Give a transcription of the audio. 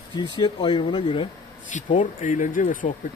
Cinsiyet ayrımına göre spor, eğlence ve sohbet.